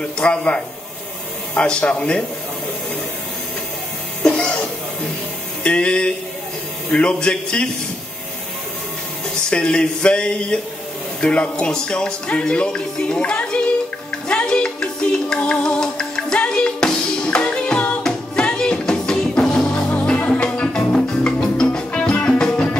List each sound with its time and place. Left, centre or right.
0.2 s speech: left
4.2 s music: centre
5.6 s speech: left
9.5 s speech: centre
14.2 s music: centre